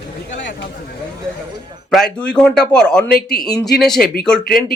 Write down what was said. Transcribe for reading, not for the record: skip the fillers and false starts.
প্রায় 2 ঘন্টা পর অন্য একটি ইঞ্জিন এসে বিকল ট্রেনটি।